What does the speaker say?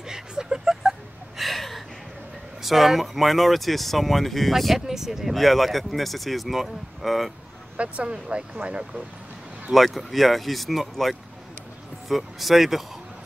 So a minority is someone who's like ethnicity. Like, yeah, like ethnicity is not. But some like minor group. Like, yeah, he's not like say the.